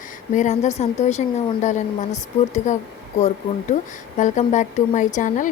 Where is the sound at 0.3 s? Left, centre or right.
Left.